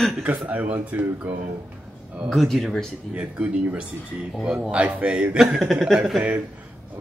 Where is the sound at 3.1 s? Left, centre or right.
Right.